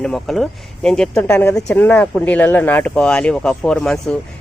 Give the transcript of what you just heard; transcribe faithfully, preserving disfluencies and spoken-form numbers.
మొక్కలు. నేను చెప్తుంటాను కదా, చిన్న కుండీలలో నాటుకోవాలి. ఒక ఫోర్ మంత్స్.